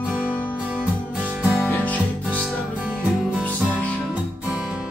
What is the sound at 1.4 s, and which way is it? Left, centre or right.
Music, centre.